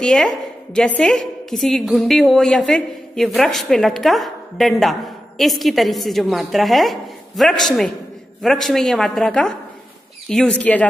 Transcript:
है, जैसे किसी की घुंडी हो या फिर ये वृक्ष पे लटका डंडा, इसकी तरीके से जो मात्रा है वृक्ष में ये मात्रा का यूज किया जाता।